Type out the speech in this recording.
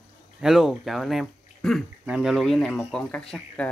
Hello, chào anh em. Nam giao lưu với anh em một con cắt sắt.